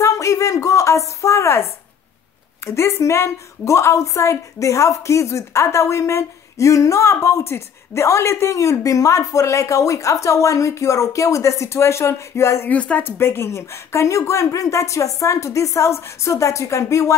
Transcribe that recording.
Some even go as far as these men go outside, they have kids with other women. You know about it. The only thing, you'll be mad for like a week. After 1 week, you are okay with the situation. You start begging him. Can you go and bring that your son to this house so that you can be one?